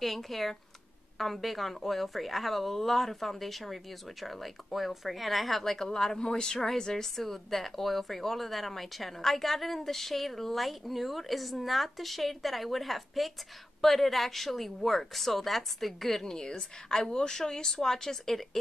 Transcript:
Skincare, I'm big on oil free. I have a lot of foundation reviews which are like oil free, and I have like a lot of moisturizers too that oil free. All of that on my channel. I got it in the shade Light Nude. It's not the shade that I would have picked, but it actually works, so that's the good news. I will show you swatches. It